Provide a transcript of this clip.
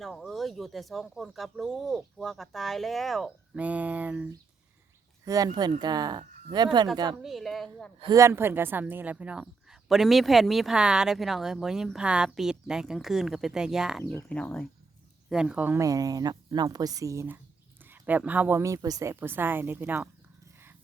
น้องเอ้ยอยู่แต่สองคนกับลูกผัวก็ตายแล้ว แม่น เฮือนเพิ่นก็ เฮือนเพิ่นก็ ซ้ำนี่แหละเฮือน เฮือนเพิ่นก็ซ้ำนี่แหละพี่น้องบ่ได้มีแผ่นมีพาได้พี่น้องเอ้ยบ่ได้มีพาปิดได้กลางคืนก็เป็นแต่ย่านอยู่พี่น้องเอ้ย เฮือนของแม่เนาะน้องโพสีนะ แบบเฮาบ่มีผู้แสผู้ชายเด้พี่น้อง